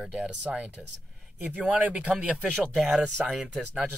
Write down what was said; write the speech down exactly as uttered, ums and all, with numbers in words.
A data scientist. If you want to become the official data scientist, not just